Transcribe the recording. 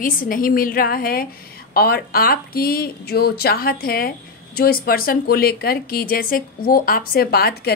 Piece नहीं मिल रहा है और आपकी जो चाहत है जो इस पर्सन को लेकर कि जैसे वो आपसे बात करे।